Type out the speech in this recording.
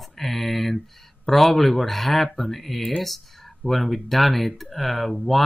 And probably what happened is when we done it,